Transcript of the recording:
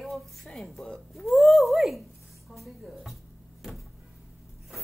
Same, but woo-wee, it's gonna be good.